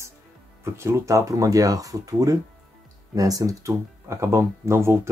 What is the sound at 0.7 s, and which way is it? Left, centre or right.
Speech, right.